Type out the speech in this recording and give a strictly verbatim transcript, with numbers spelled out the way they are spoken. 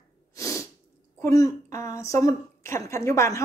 คุณอ่าสมมติขันขันอยู่บ้านเฮา